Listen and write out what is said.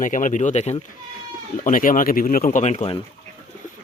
অনেকে আমার ভিডিও দেখেন, অনেকে আমাকে বিভিন্ন রকম কমেন্ট করেন।